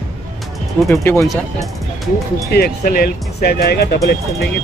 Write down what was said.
250 कौन सा? 250 XL L की साइज आएगा, डबल XL लेंगे।